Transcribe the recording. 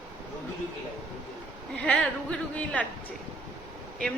হ্যাঁ, রুগী রুগী লাগছে।